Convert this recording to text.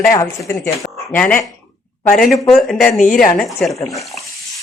ആവശ്യത്തിന് ചേർത്ത് ഞാൻ പരലുപ്പിന്റെ നീരാണ് ചേർക്കുന്നത്.